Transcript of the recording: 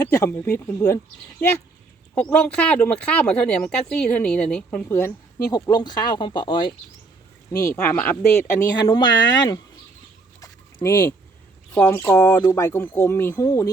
จำไม่ผิดเพื่อนๆเนี่ย หกล่องข้าวดูมาข้าวมาเท่านี้มันกัดซี่เท่านี้นะนี่เพื่อนๆนี่หกล่องข้าวของป้าอ้อย นี่พามาอัปเดต อันนี้หนุมาน นี่ ฟอร์มกอดูใบกลมๆมีหู้นี่